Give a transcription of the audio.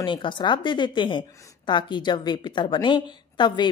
होने का श्राप दे देते हैं, ताकि जब वे पितर बने तब वे।